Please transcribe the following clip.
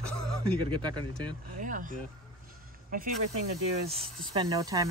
You got to get back on your tan? Oh, yeah. Yeah. My favorite thing to do is to spend no time.